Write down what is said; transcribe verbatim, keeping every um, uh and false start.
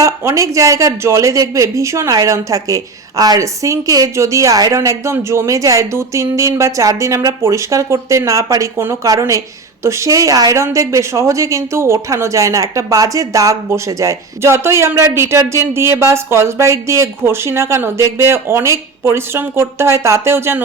অনেক জায়গার জলে দেখবে ভীষণ আয়রন থাকে, আর সিঙ্কে যদি আয়রন একদম জমে যায়, দু তিন দিন বা চার দিন আমরা পরিষ্কার করতে না পারি কোনো কারণে, তো সেই আয়রন দেখবে সহজে কিন্তু ওঠানো যায় না, একটা বাজে দাগ বসে যায়। যতই আমরা ডিটারজেন্ট দিয়ে বা স্কচব্রাইট দিয়ে ঘষি না কেন, দেখবে অনেক পরিশ্রম করতে হয়, তাতেও যেন।